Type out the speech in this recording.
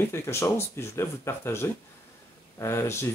Quelque chose, puis je voulais vous le partager. J'ai